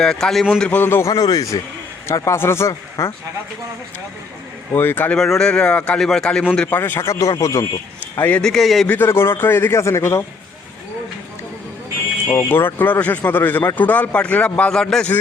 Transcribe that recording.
কালী মন্দির পর্যন্ত ওখানেও রয়েছে। আর পাঁচ রাস্তার, হ্যাঁ, ওই কালীবাড়ি রোডের কালীবাড়ি কালী মন্দির পাশে শাখার দোকান পর্যন্ত। আর এদিকে এই ভিতরে গোরহাট খোলা এদিকে আছে না কোথাও? ও, গোরহাট খোলারও শেষ মাথা রয়েছে। মানে টোটাল পাটকেলঘাটা বাজারটাই।